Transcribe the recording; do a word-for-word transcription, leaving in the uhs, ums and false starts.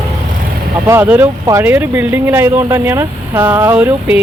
അപ്പോൾ അതൊരു പഴയൊരു ബിൽഡിങ്ങിലായതുകൊണ്ട് തന്നെയാണ് ആ ഒരു.